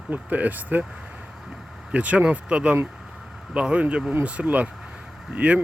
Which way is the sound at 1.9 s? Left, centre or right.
Right.